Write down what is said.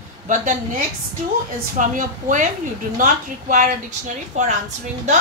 But the next two is from your poem. You do not require a dictionary for answering the